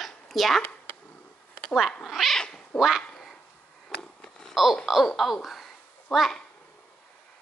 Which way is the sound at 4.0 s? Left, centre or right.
Centre.